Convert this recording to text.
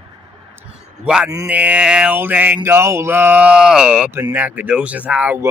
Right in old Angola, up in Nacogdoches, high.